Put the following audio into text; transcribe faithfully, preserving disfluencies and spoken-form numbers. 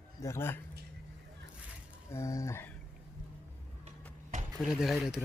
দেখলা করে দেখাই।